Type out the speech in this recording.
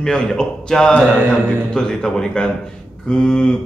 이제 업자라는 사람들이 붙어져 있다 보니까 그.